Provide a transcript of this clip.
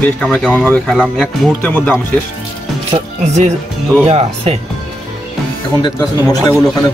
Test আমরা কেমন ভাবে খেলাম, এক মুহূর্তের মধ্যে আম শেষ। যে তো আছে এখন দেখতে পাচ্ছেন মশলাগুলো ওখানে।